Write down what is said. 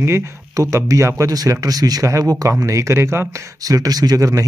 तो तब भी आपका जो सिलेक्टर स्विच का है वो काम नहीं करेगा। सिलेक्टर स्विच अगर नहीं